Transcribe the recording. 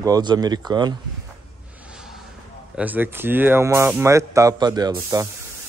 Igual dos americanos. Essa daqui é uma etapa dela, tá?